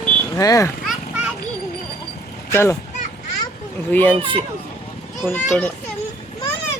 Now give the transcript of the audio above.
હે, ચાલો, વીએનસી ફૂલ તોડે.